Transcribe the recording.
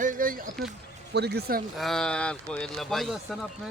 এই আপনি পড়ে গেছেন? আর কইেন না ভাই। যাচ্ছেন আপনি?